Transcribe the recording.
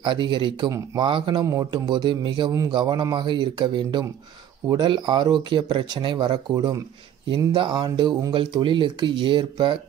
அதிகரிக்கும். வாகனம் ஓட்டும்போது மிகவும் கவனமாக இருக்க வேண்டும். உடல் ஆரோக்கிய பிரச்சனை வரக்கூடும். இந்த ஆண்டு உங்கள் தொழிலுக்கு ஏற்ப.